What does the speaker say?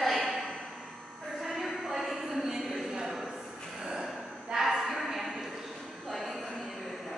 Like, pretend you're plugging something into his nose. That's your hand position, plugging something into his nose.